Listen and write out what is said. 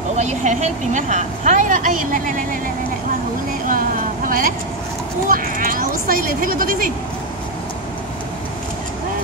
好啊，要輕輕掂一下，係啦，哎，叻叻叻叻叻叻叻，哇，好叻喎，係咪咧？哇，好犀利，睇佢多啲先。